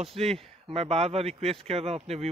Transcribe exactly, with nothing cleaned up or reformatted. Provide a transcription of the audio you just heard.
Mostly मैं बार बार request कर रहा हूँ अपने।